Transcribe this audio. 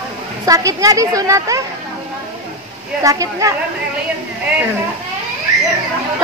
Sakit nggak disunat teh? Sakit nggak?